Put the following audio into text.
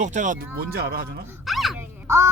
구독자가 뭔지 알아, 하준아?